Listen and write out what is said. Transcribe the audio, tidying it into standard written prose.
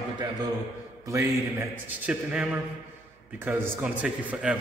With that little blade and that chipping hammer, because it's going to take you forever.